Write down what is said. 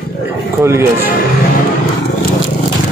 खुल गया।